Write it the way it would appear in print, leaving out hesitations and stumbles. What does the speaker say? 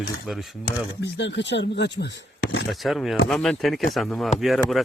Çocukları şunlara bak. Bizden kaçar mı? Kaçmaz. Kaçar mı ya? Lan ben tenike sandım ha. Bir ara bırak.